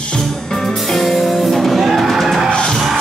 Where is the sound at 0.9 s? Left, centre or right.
Centre.